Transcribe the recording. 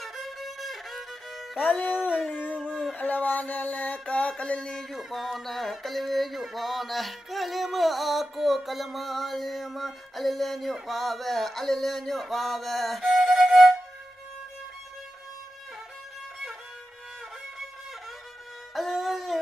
Kali alabane le ka kali li ju bone kali we ju bone kali ma ako kalama le ma alele nyu wa be alele nyu wa be. Alele.